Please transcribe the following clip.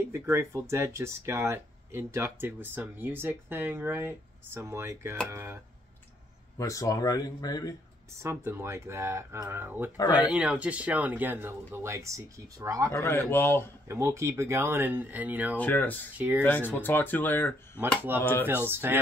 The Grateful Dead just got inducted with some music thing, right? Some like, My songwriting, maybe? Something like that. Look, but, All right. You know, just showing again the legacy keeps rocking. All right, well, and we'll keep it going, and you know, cheers. Cheers. Thanks. We'll talk to you later. Much love to Phil's family.